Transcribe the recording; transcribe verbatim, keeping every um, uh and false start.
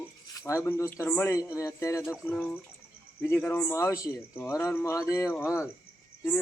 ભાઈબંધ દોસ્તર મળી અને અત્યારે દફન વિધિ કરવામાં આવશે. તો હર હર મહાદેવ હર.